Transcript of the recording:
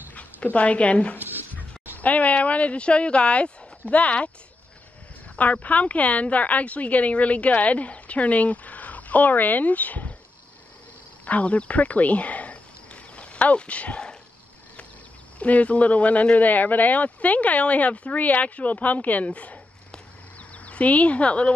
Goodbye again. Anyway, I wanted to show you guys that our pumpkins are actually getting really good, turning orange. Oh, they're prickly. Ouch. There's a little one under there, but I think I only have 3 actual pumpkins. See, that little